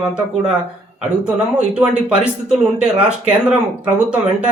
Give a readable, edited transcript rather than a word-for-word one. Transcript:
అంతా కూడా అడుగుతున్నాము. ఇటువంటి పరిస్థితులు ఉంటే కేంద్రం ప్రభుత్వం వెంటనే.